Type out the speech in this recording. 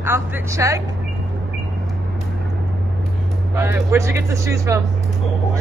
Outfit check. All right, where'd you get the shoes from?